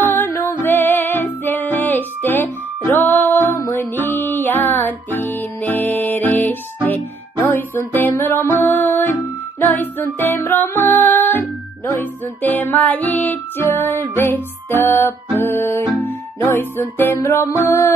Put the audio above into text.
Nu veselește, România întinerește. Noi suntem români, noi suntem români, noi suntem aici în veci stăpâni. Noi suntem români.